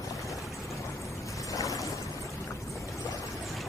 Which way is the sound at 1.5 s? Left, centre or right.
Left.